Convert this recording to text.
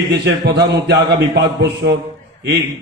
দেশের প্রধানমন্ত্রী আগামী 5 বছর এই।